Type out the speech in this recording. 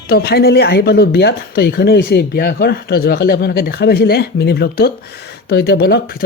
তো ফাইনেলি আহি পালোঁ বিয়াত। তো এইখনেই হৈছে বিয়া ঘৰ। তো যোৱাকালি আপোনালোকে দেখা পাইছিলে মিনি ভ্লগটোত। তো এতিয়া ব'লক ভিতৰত।